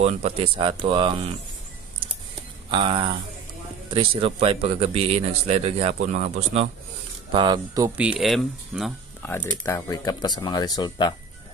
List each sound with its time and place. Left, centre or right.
0.0 s speech: right
2.7 s speech: centre
7.3 s speech: centre